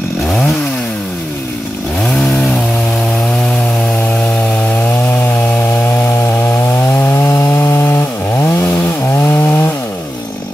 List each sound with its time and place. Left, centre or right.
7.0 s chainsaw: left